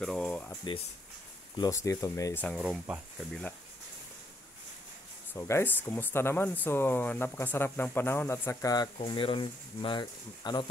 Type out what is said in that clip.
Pero at least close dito, may isang room pa kabila. So guys, kumusta naman? So napakasarap ng panahon at saka kung meron ano.